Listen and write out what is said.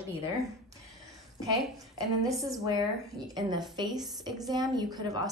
Either. Okay, and then this is where in the face exam you could have also